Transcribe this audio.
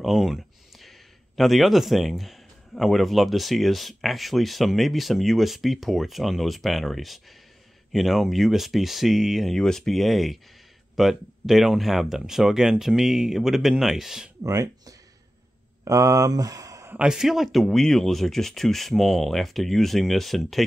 Own. Now, the other thing I would have loved to see is actually maybe some USB ports on those batteries. You know, USB-C and USB-A, but they don't have them. So again, to me, it would have been nice, right? I feel like the wheels are just too small after using this and taking